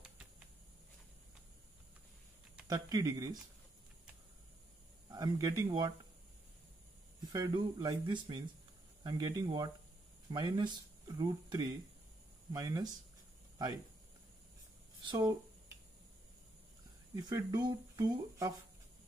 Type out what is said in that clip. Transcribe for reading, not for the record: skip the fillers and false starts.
30 degrees, I'm getting what? If I do like this means I'm getting what? Minus root 3 minus I. So if I do 2 of